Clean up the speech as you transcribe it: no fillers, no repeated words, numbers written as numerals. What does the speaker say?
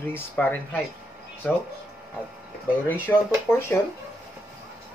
Degrees Fahrenheit. So, by ratio and proportion,